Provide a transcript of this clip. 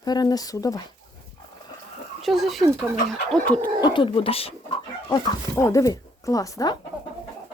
Перенесу, давай. Джозефінка моя, отут, отут будеш. Отак. О, диви, клас, да?